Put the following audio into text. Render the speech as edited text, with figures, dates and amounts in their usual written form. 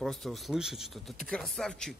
Просто услышать, что да ты красавчик.